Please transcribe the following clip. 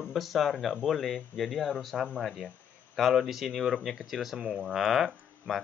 Besar, nggak boleh. Jadi harus sama dia. Kalau di sini hurufnya kecil semua, maka